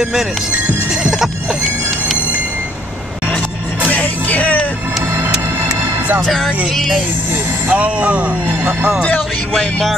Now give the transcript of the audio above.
Minutes. Bacon! Turkey! Naked. Oh. Deli. Wait, Mark.